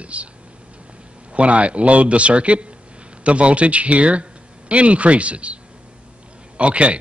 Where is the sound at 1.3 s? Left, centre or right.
Right.